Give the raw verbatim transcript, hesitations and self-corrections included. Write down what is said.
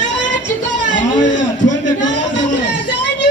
Haya, twende kwa Lazarus.